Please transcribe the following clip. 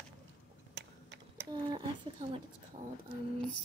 I forgot what it's called.